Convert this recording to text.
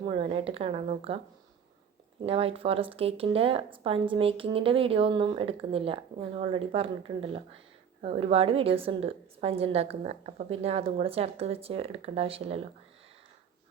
മുഴുവനായിട്ട് കാണാൻ നോക്കുക. പിന്നെ വൈറ്റ് ഫോറസ്റ്റ് കേക്കിന്റെ സ്പഞ്ച് മേക്കിങ്ങിന്റെ വീഡിയോ ഒന്നും എടുക്കുന്നില്ല, ഞാൻ ഓൾറെഡി പറഞ്ഞിട്ടുണ്ടല്ലോ. ഒരുപാട് വീഡിയോസ് ഉണ്ട് സ്പഞ്ച് ഉണ്ടാക്കുന്ന. അപ്പോൾ പിന്നെ അതും കൂടെ ചേർത്ത് വെച്ച് എടുക്കേണ്ട ആവശ്യമില്ലല്ലോ.